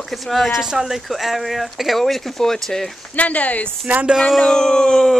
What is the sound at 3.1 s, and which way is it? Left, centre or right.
Speech, left.